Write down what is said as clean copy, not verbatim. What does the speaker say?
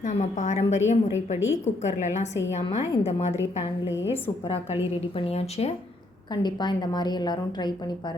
நம்ம பாரம்பரிய முறைப்படி குக்கர்லலாம் செய்யாமல் இந்த மாதிரி பேன்லேயே சூப்பராக களி ரெடி பண்ணியாச்சு. கண்டிப்பாக இந்த மாதிரி எல்லோரும் ட்ரை பண்ணி பாருங்கள்.